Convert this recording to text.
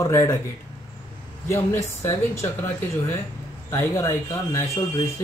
और red agate. ये हमने 7 चक्रा के जो है टाइगर आई का नेचुरल ब्रेसलेट।